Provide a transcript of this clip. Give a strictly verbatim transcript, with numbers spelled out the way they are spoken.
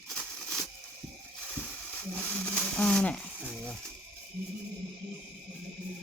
അങ്ങനെ.